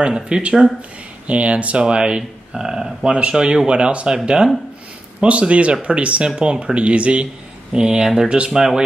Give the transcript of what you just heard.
In the future. And so I want to show you what else I've done. Most of these are pretty simple and pretty easy, and they're just my way.